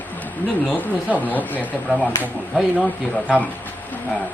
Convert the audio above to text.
หนึ่งโหลหรือสองโหลแล้วแต่ประมาณของคนไทยเนาะที่เราทำ